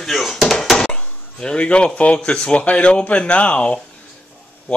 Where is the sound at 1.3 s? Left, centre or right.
Left.